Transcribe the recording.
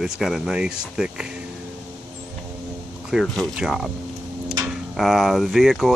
It's got a nice thick Clearcoat job. The vehicle